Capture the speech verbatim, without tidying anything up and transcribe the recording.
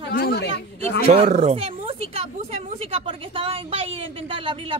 Chorro. Puse música, puse música porque estaba en va a ir a intentar abrir la